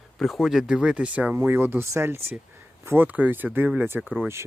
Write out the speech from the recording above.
Приходять дивитися мої односельці, фоткаються, дивляться, коротше.